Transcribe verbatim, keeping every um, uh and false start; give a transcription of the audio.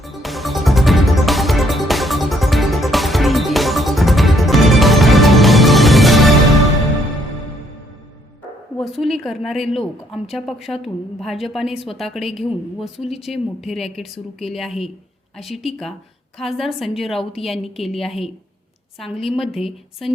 वसुली करणारे लोक आमच्या पक्षातून भाजपाने स्वतःकडे घेऊन वसुलीचे मोठे रॅकेट सुरू केले आहे, अशी टीका खासदार संजय राऊत यांनी केली आहे. सांगलीमध्ये.